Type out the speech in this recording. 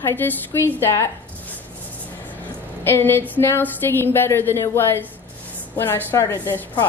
I just squeezed that, and it's now sticking better than it was when I started this